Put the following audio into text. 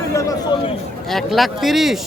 1,30,000।